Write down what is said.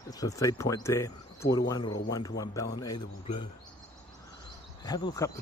That's the feed point there, 4-to-1 or a 1-to-1 balun, either will do. Have a look up the